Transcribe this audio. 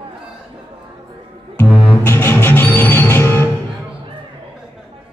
(no speech)